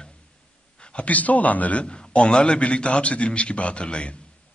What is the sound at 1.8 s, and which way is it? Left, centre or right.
A man's voice, centre.